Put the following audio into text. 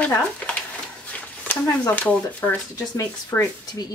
It up. Sometimes I'll fold it first. It just makes for it to be